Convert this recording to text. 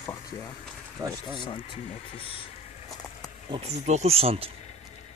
Fuck ya. Kaç 30 santim, 30. 39 santim.